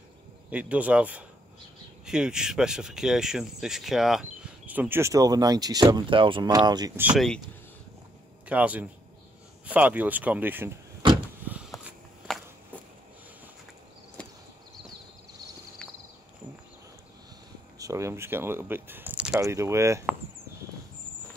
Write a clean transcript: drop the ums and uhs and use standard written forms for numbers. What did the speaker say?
It does have huge specification, this car. It's done just over 97,000 miles. You can see car's in fabulous condition. Sorry, I'm just getting a little bit carried away.